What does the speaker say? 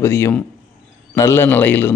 நல்ல நிலையில்.